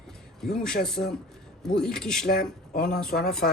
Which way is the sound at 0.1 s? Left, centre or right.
Centre.